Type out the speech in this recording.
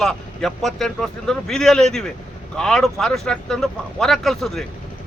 78 ವರ್ಷದಿಂದಲೂ ಬೀದಿಯಲ್ಲೇ ಇದ್ದೀವಿ. ಕಾಡು forest act ತಂದು ಹೊರಗೆ ಕಳ್ಸಿದ್ರಿ.